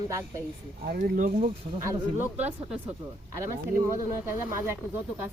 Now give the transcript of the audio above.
দাগ পেয়েছি। আর এই লোক মুখ ছোট আর ছোট ছিল। লোকগুলা ছোট ছোট। আর আমার ছেলে মদন কাজে মাঝে একটা যত কাজ।